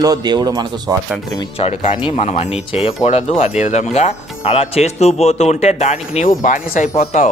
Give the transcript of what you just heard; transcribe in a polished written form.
దేవుడు మనకు స్వాతంత్రం ఇచ్చాడు, కానీ మనం అన్నీ చేయకూడదు. అదేవిధంగా అలా చేస్తూ పోతూ ఉంటే దానికి నీవు బానిస అయిపోతావు.